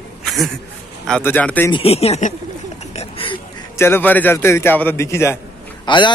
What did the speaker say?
आप तो जानते ही नहीं। चलो परे चलते हैं, क्या पता दिख ही जाए। आजा।